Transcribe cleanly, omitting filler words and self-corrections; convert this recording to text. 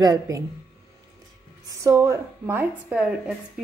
Developing. So my experience.